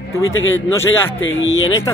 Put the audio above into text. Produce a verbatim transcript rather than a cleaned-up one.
Tuviste que no llegaste y en esta.